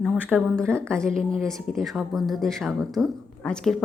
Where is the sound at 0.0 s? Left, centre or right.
Centre.